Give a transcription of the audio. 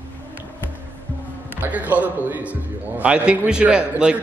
I could call the police if you want. I think we should have, like,